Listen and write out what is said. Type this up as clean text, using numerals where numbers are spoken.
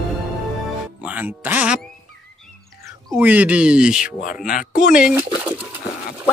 Mantap. Widih, warna kuning. Apa